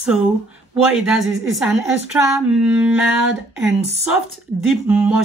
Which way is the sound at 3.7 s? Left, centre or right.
Centre.